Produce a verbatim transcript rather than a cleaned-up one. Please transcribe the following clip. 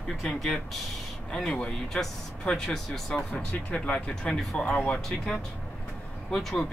You can get anyway, you just purchase yourself a ticket, like a twenty-four hour ticket, which will be.